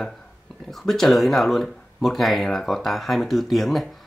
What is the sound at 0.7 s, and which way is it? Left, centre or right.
Speech, centre.